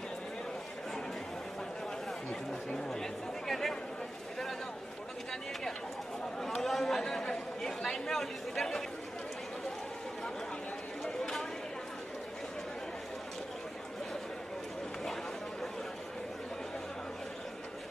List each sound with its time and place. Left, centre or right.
2.7 s speech: centre
6.4 s speech: centre